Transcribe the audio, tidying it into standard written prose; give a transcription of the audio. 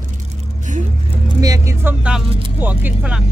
เมียกินส้มตำผัวกินฝรั่ง